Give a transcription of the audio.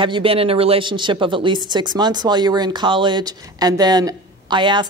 Have you been in a relationship of at least 6 months while you were in college? And then I ask